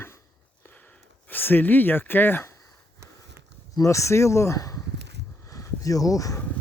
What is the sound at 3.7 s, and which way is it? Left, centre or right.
Speech, left.